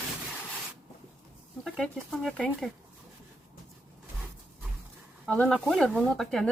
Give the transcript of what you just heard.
Ну, таке тісто м'якеньке. Але на колір воно таке не